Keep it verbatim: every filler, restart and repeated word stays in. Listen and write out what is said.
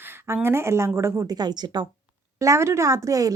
അങ്ങനെ എല്ലാം കൂടെ കൂട്ടി കഴിച്ചിട്ടോ. എല്ലാവരും രാത്രിയായില്ലേ.